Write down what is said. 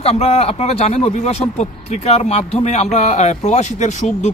আপনারা জানেন, অভিবাসন পত্রিকার মাধ্যমে আমরা প্রবাসীদের সুখ দুঃখ।